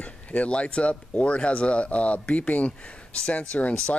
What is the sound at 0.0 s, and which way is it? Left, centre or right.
A man's voice, left.